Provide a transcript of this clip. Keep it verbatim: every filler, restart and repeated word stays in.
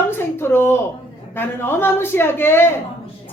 평생토록 나는 어마무시하게.